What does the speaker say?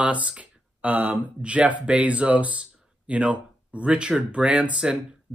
Musk, Jeff Bezos, you know, Richard Branson.